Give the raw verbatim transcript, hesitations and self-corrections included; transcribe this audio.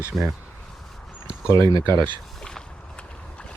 Śmieję. Kolejny karaś.